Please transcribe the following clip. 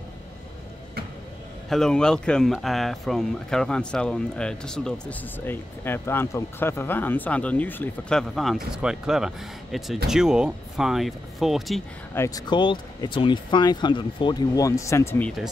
Hello and welcome from Caravan Salon Dusseldorf. This is a van from Clever Vans, and unusually for Clever Vans, it's quite clever. It's a Duo 540. It's called. It's only 541 centimeters.